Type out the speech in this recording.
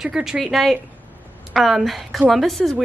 Trick or treat night. Columbus is weird.